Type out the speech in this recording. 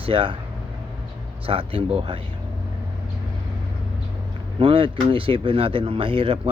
Siya sa ating buhay. Ngunit kung isipin natin, mahirap nga.